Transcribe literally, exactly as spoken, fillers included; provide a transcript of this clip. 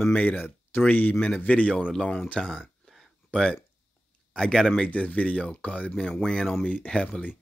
Made a three minute video in a long time, but I gotta make this video 'cause it's been weighing on me heavily.